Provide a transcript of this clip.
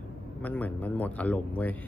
มันเหมือนมันหมดอารมณ์เว้ย